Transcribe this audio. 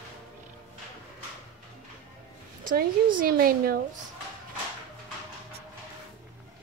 So you can see my nose.